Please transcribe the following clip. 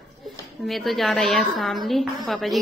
मैं तो जा रही है शामली, पापा जी।